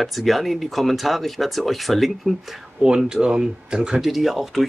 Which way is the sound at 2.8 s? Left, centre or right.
Centre.